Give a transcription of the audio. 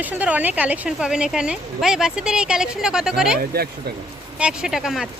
সুন্দর অনেক কালেকশন পাবেন এখানে। ভাই, বাচ্চাদের এই কালেকশনটা কত করে? এটা 100 টাকা। 100 টাকা মাত্র।